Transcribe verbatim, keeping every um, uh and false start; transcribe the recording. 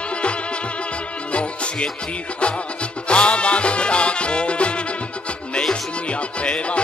Noć je tiha, a vatra gori, neću ja pevat.